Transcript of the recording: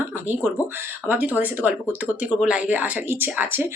আমিই করবো। ভাবছি তোমাদের সাথে গল্প করতে করতেই করবো, লাইভে আসার ইচ্ছে আছে।